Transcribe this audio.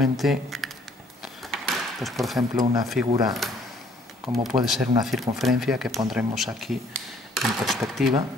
Pues por ejemplo una figura como puede ser una circunferencia que pondremos aquí en perspectiva.